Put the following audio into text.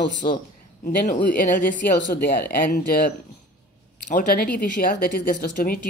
Also, then analgesia also there, and alternative issues, that is gastrostomy.